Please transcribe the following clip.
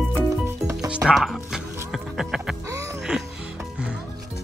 Stop.